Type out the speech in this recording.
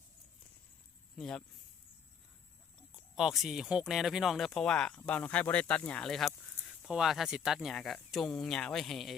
นี่ครับ ออกสีหกแน่นะพี่น้องเด้อเพราะว่าบ่าวหนองคายบ่ได้ตัดหญ้าเลยครับ เพราะว่าถ้าสิตัดหญ้าก็จงหญ้าไว้ให้ไอ้